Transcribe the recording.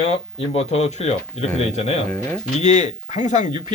인버터 출력 이렇게 돼 있잖아요. 이게 항상 UP.